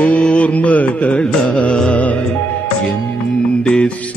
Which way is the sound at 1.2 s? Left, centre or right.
Left.